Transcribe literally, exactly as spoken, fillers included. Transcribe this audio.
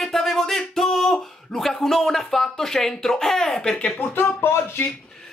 T'avevo detto, Lukaku non ha fatto centro. Eh, perché purtroppo oggi